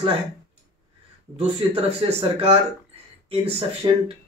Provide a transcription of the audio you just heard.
है। दूसरी तरफ से सरकार इनसफिशिएंट।